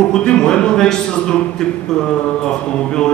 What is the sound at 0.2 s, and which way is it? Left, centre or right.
Speech, centre.